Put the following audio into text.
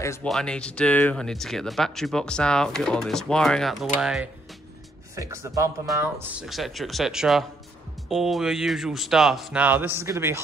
Is what I need to do. I need to get the battery box out, get all this wiring out the way, fix the bumper mounts, etc., etc. All your usual stuff. Now, this is going to be